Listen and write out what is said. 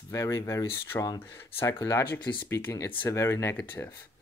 Very, very strong. Psychologically speaking, it's a very negative.